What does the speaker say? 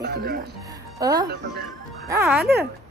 Hã? Nada.